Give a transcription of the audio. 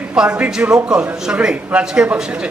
पार्टीचे लोक सगळे राजकीय पक्षाचे.